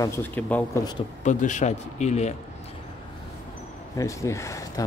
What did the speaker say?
Французский балкон, чтобы подышать, или если там.